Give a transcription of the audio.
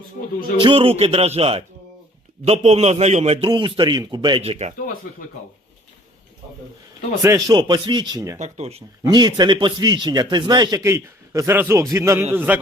Чого руки дрожать? До повного ознайомлення, другу сторінку бейджика. Хто вас викликав? Хто вас Це що, посвідчення? Так точно. Ні, це не посвідчення. Ти знаєш, який зразок згідно